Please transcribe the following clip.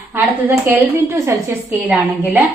അടുത്തത് kelvin to Celsius scale ആണെങ്കിൽ